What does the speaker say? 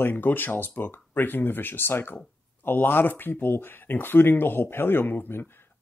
Layne Gottschall's book, Breaking the Vicious Cycle. A lot of people, including the whole paleo movement,